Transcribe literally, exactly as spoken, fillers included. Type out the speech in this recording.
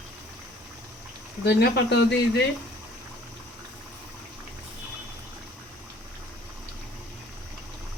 ধনিয়া পাতাও দিয়ে দিই।